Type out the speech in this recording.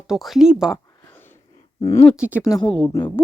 Хліба, ну, тільки б не голодною.